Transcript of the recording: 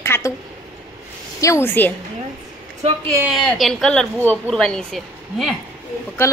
ખાતું કેવું છે? છોકે. એન કલર બુઓ પૂરવાની છે. હે. કલર.